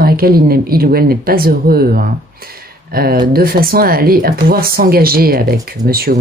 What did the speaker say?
Dans laquelle il ou elle n'est pas heureux, hein, de façon à pouvoir s'engager avec monsieur ou